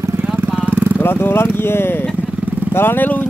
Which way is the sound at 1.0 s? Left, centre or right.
Left.